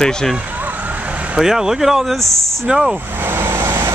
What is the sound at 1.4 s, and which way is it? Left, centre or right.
Speech, centre.